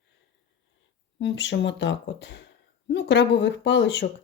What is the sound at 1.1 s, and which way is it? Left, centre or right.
Speech, left.